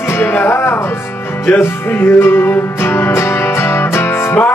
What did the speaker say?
In the house just for you. Smile.